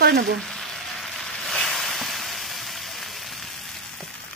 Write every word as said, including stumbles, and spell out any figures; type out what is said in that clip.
করে নেব।